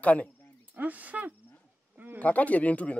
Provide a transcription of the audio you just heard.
Kane. Kakati ebintu bino.